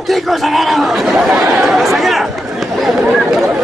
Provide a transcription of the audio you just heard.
¿Qué cosa, carajo? ¿Cosa qué?